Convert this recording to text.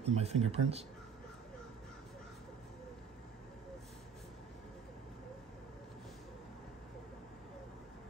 With my fingerprints.